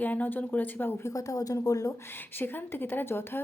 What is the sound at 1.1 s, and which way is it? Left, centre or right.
Speech, left.